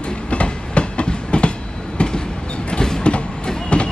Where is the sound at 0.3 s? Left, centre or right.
Left.